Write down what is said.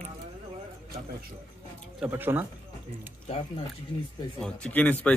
চাপ 100। চাপ 100 না? চাপ না, chicken spicy. Chicken spicy.